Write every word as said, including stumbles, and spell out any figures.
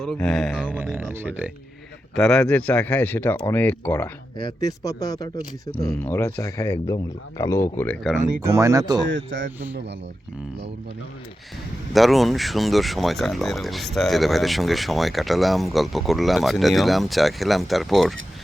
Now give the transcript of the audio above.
হ্যাঁ সেটাই, তারা যে চা খায় সেটা অনেক কড়া। হ্যাঁ, তেজপাতা টাটা দিছে তো। হুম, ওরা চা খায় একদম কালো করে, কারণ ঘুমায় না তো। চায়ের জন্য ভালো আর কি, লবণ পানি। দারুণ সুন্দর সময় কাটলো আমাদের। জেলে ভাইদের সঙ্গে সময় কাটালাম, গল্প করলাম, আড্ডা দিলাম, চা খেলাম। তারপর।